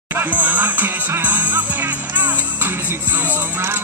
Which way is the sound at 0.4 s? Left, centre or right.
Right.